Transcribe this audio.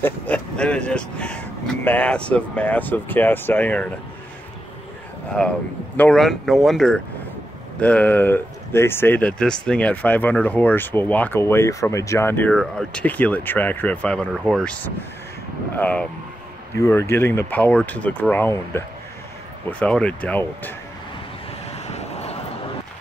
That is just massive, massive cast iron. No wonder they say that this thing at 500 horse will walk away from a John Deere articulate tractor at 500 horse. You are getting the power to the ground without a doubt.